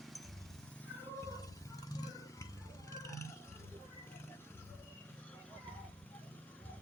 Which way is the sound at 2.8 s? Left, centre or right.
Left.